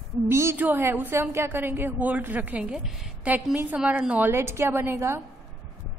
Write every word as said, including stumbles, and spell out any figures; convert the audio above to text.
B जो है उसे हम क्या करेंगे, होल्ड रखेंगे। That means हमारा नॉलेज क्या बनेगा?